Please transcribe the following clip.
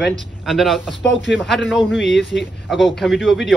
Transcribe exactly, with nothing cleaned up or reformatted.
Event, and then I, I spoke to him. I hadn't known who he is. He, I go, can we do a video?